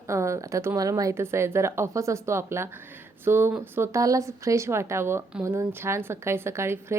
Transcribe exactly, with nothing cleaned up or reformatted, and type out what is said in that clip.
आता तुम्हाला माहीतच आहे, जरा ऑफच असतो आपला. सो स्वतःलाच फ्रेश वाटावं म्हणून छान सकाळी सकाळी फ्रेश.